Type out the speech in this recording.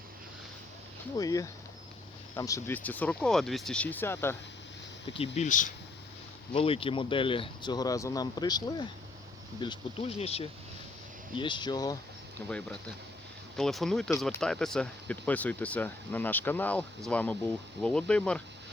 Ну і там ще 240, 260. Такі більш великі моделі цього разу нам прийшли, більш потужніші, є з чого вибрати. Телефонуйте, звертайтеся, підписуйтеся на наш канал. З вами був Володимир.